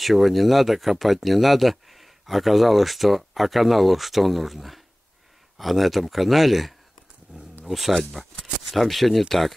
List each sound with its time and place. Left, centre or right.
0.0 s speech: centre
7.3 s a sound: right
7.6 s speech: centre
7.9 s speech: centre